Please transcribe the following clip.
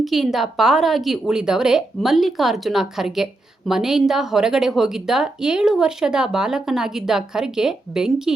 ಬೆಂಕಿಯಿಂದ ಪಾರಾಗಿ ಉಳಿದವರೇ ಮಲ್ಲಿಕಾರ್ಜುನ ಖರ್ಗೆ. ಮನೆಯಿಂದ ಹೊರಗಡೆ ಹೋಗಿದ್ದ 7 ವರ್ಷದ ಬಾಲಕನಾಗಿದ್ದ ಖರ್ಗೆ ಬೆಂಕಿ.